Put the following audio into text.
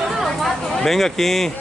Venga aquí.